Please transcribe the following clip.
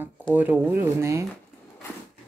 Cor ouro, né?